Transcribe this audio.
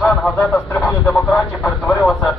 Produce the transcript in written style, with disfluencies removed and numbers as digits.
Газета з трибуни демократії перетворилася.